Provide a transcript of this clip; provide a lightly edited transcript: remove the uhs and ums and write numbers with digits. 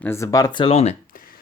z Barcelony.